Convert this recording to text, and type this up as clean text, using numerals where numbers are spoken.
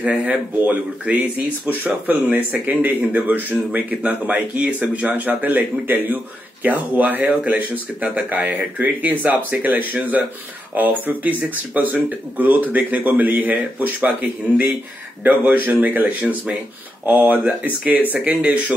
रहे हैं Bollywood crazies. Pushpa film ने second day Hindi version में कितना कमाई की, ये सभी जानना चाहते हैं। Let me tell you क्या हुआ है और कलेक्शंस कितना तक आया है। ट्रेड के हिसाब से कलेक्शंस 56% ग्रोथ देखने को मिली है पुष्पा के हिंदी डब वर्जन में कलेक्शंस में, और इसके second day show.